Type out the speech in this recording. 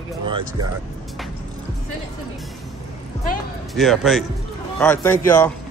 All right, you got it. Send it to me. Pay? Yeah, pay. All right, thank you all.